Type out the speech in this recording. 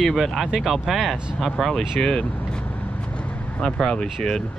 You, but I think I'll pass. I probably should. I probably should.